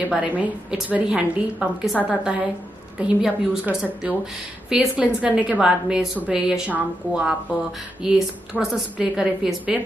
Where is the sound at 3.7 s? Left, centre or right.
Right.